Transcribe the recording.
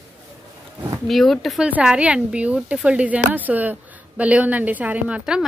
Beautiful sari and beautiful design. So భలే ఉందండి శారీ మాత్రం.